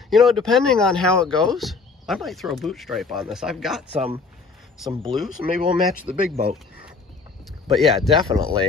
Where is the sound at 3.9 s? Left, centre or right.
Centre.